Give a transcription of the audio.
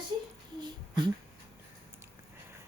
Sih?